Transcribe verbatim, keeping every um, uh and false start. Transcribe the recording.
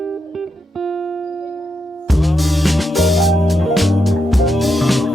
(no speech)